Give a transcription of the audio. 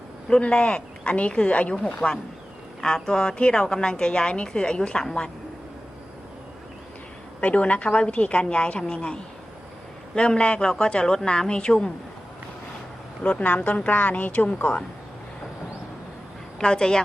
รุ่นแรกอันนี้คืออายุ 6 วัน ตัวที่เรากำลังจะย้ายนี่คืออายุ 3 วัน ไปดูนะคะว่าวิธีการย้ายทำยังไง เริ่มแรกเราก็จะรดน้ำให้ชุ่ม รดน้ำต้นกล้าให้ชุ่มก่อน เราจะยัง